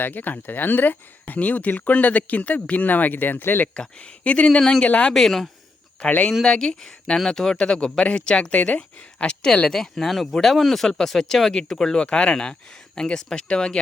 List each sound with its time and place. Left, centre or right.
0.0 s speech: left
3.8 s speech: left
5.1 s speech: centre
12.0 s speech: left